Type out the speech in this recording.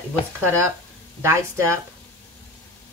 It was cut up, diced up.